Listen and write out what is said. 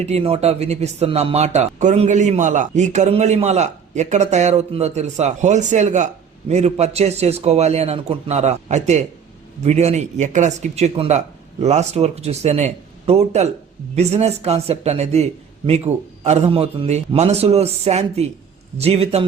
నోట వినిపిస్తున్న మాట కరుంగళిమాల. ఈ కరుంగళిమాల ఎక్కడ తయారవుతుందో తెలుసా? హోల్సేల్ గా మీరు పర్చేస్ చేసుకోవాలి అని అనుకుంటున్నారా? అయితే వీడియోని ఎక్కడ స్కిప్ చేయకుండా లాస్ట్ వరకు చూస్తేనే total business concept అనేది మీకు అర్థమవుతుంది. మనసులో శాంతి, జీవితం.